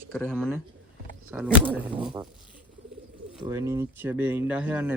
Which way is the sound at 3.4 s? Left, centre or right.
Centre.